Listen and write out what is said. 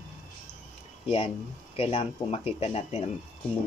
Yan, kailangan po makita natin ang kumulo.